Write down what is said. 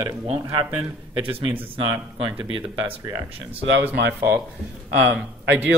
That it won't happen. It just means it's not going to be the best reaction. So that was my fault. Ideally,